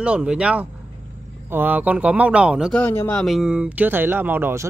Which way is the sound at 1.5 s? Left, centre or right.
Right.